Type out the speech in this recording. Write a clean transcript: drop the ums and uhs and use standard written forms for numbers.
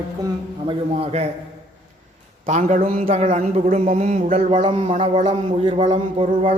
அமையுமாக. தாங்களும் தங்கள் அன்பு குடும்பமும் உடல் வளம், மனவளம், உயிர் வளம், பொருள் வளம்.